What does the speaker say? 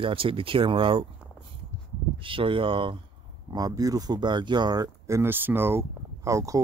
Gotta take the camera out, show y'all my beautiful backyard in the snow, how cold.